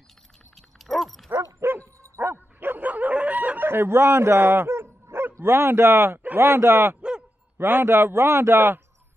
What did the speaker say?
Hey, Rhonda! Rhonda! Rhonda! Rhonda! Rhonda!